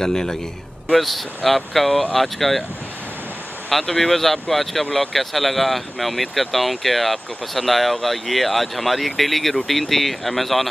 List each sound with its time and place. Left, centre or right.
0.0 s a man's voice: centre
0.9 s speech: centre
3.7 s speech: centre